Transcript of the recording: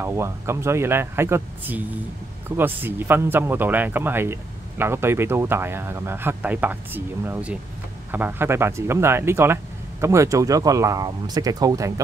啊，咁所以咧喺個字嗰個時分針嗰度咧，咁係嗱個對比都好大啊，咁樣黑底白字咁啦，好似係咪黑底白字？咁但係呢個咧，咁佢做咗一個藍色嘅 coating。咁。